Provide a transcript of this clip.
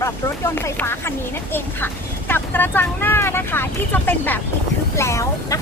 หรับรถยนต์ไฟฟ้าคันนี้นั่นเองค่ะ กับกระจังหน้านะคะที่จะเป็นแบบปิดทึบแล้วนะ